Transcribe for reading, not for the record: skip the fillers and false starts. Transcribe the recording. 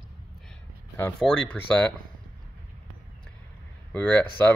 On 40%, we were at